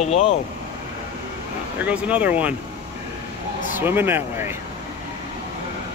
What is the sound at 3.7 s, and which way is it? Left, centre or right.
Speech, centre.